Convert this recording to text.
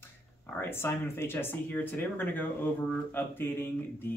All right, Simon with HSE here. Today we're going to go over updating the